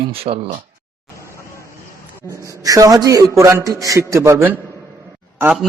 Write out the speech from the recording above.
ইনশাআল্লাহ। সহজেই এই কোরআনটি শিখতে পারবেন। আপনার।